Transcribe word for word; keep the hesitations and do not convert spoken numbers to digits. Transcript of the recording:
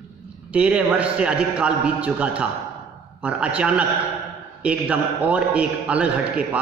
तेरह वर्ष से अधिक काल बीत चुका था और अचानक एकदम और एक अलग हटके।